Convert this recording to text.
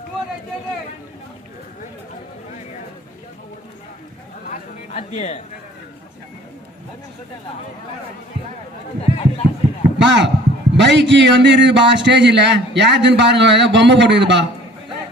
பா பைக்கு வந்து இருக்குப்பா ஸ்டேஜில், யாருன்னு பாருங்க, ஏதோ பொம்மை போட்டுக்குதுப்பா.